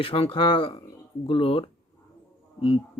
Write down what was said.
সংখ্যাগুলোর।